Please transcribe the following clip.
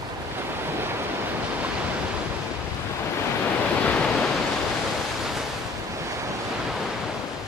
(no speech)